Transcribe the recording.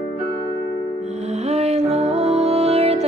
My Lord.